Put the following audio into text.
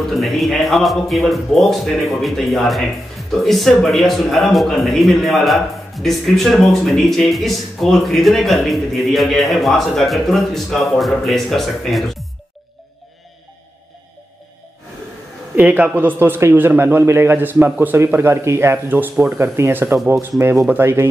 नहीं है, हम आपको केवल बॉक्स देने को भी तैयार हैं। तो इससे बढ़िया सुनहरा मौका नहीं मिलने वाला। डिस्क्रिप्शन बॉक्स में नीचे इसको खरीदने का लिंक दे दिया गया है, वहां से जाकर तुरंत इसका आप ऑर्डर प्लेस कर सकते हैं। एक आपको दोस्तों इसका यूजर मैनुअल मिलेगा जिसमें आपको सभी प्रकार की ऐप जो सपोर्ट करती हैं set top box में वो बताई गई।